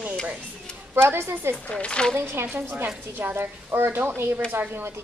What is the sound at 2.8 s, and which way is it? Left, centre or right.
A woman's voice, right.